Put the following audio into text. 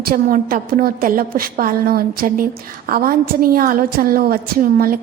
కొంచెము టప్పును తెల్ల పుష్పాలను ఉంచండి. అవాంఛనీయ ఆలోచనలు వచ్చి మిమ్మల్ని